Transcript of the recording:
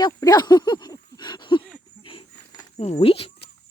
ยวเดี๋ยว อุ้ย